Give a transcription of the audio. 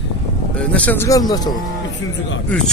Neçənci qarında Toğrul? Üçüncü qarın. 3.